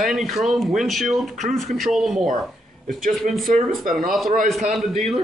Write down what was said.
Shiny chrome, windshield, cruise control, and more. It's just been serviced at an authorized Honda dealer.